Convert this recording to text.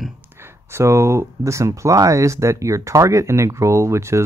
So this implies that your target integral, which is